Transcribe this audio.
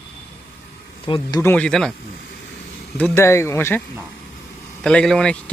তোমার দুটো মসি, তাই না? দুধ দেয় মশে? না। তাহলে এগুলো মানে।